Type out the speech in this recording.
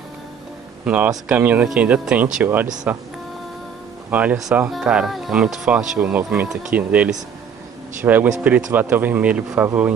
Nossa, caminhando aqui ainda tem, tio, olha só. Olha só, cara, é muito forte o movimento aqui deles. Se tiver algum espírito, vá até o vermelho, por favor.